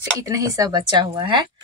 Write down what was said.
इतना ही सब बचा हुआ है।